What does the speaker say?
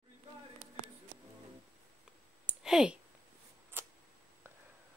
Hey.